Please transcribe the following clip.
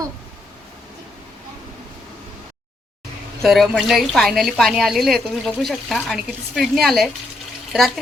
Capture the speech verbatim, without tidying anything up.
तर मंडळी, फायनली पाणी आलेलं आहे, तुम्ही बघू शकता आणि किती स्पीडने आलंय रात्री.